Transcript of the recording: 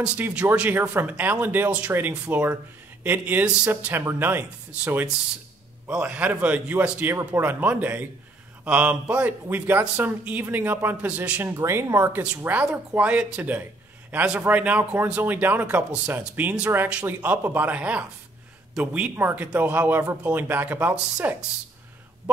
Steve Georgia here from Allendale's trading floor. It is September 9th, so it's, well, ahead of a USDA report on Monday. But we've got some evening up on position. Grain markets rather quiet today. As of right now, corn's only down a couple cents. Beans are actually up about a half. The wheat market, though, however, pulling back about 6.